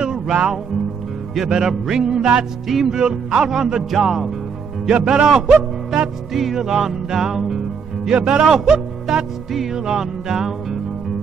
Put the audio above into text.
Round. You better bring that steam drill out on the job. You better whoop that steel on down. You better whoop that steel on down.